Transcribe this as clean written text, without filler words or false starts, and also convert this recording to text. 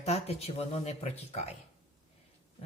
Чи воно не протікає.